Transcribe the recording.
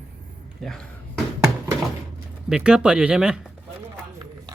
เดี๋ยว เบรกเกอร์เปิดอยู่ใช่ไหม